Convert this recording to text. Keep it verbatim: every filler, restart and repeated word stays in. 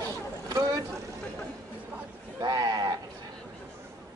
Good. Bad.